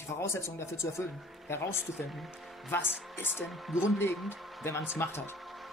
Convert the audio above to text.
Die Voraussetzungen dafür zu erfüllen, herauszufinden, was ist denn grundlegend, wenn man es gemacht hat.